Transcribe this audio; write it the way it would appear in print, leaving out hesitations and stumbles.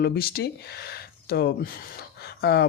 20টি। তো।